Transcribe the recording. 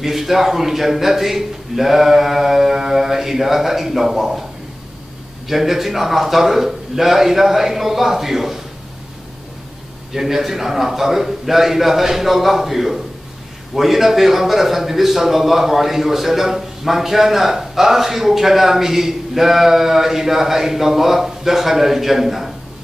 Miftahul cenneti la ilahe illallah. Cennetin anahtarı la ilahe illallah diyor. Cennetin anahtarı la ilahe illallah diyor. Ve yine Peygamber Efendimiz sallallahu aleyhi ve sellem men kâne âhiru kelâmihi la ilahe illallah dehalel cennet.